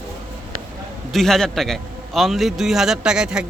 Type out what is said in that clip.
2000 টাকায়, অনলি 2000 টাকায় থাকবে।